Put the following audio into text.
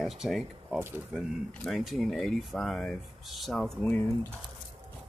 Gas tank off of a 1985 Southwind.